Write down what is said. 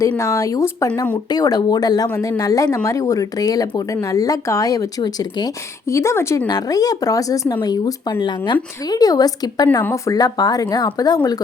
நான் யூஸ் பண்ண முட்டையோட ஓடெல்லாம் வந்து நல்லா இந்த மாதிரி ஒரு ட்ரேயில் போட்டு நல்லா காய வச்சு வச்சுருக்கேன். இதை வச்சு நிறைய ப்ராசஸ் நம்ம யூஸ் பண்ணலாங்க. வீடியோவை ஸ்கிப் பண்ணாமல் ஃபுல்லாக பாருங்கள், அப்போ தான் உங்களுக்கு.